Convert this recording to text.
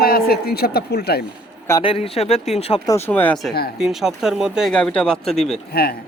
আছে 3 সপ্তাহ full time. কার্ডের হিসেবে 3 সপ্তাহ সময় আছে। হ্যাঁ। 3 সপ্তাহের মধ্যে এই গাভীটা বাচ্চা দিবে। হ্যাঁ।